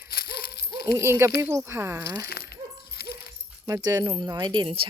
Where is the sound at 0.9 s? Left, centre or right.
Right.